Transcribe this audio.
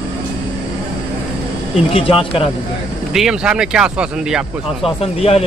इनकी जांच करा दी जाए। डीएम साहब ने क्या आश्वासन दिया आपको? आश्वासन दिया है।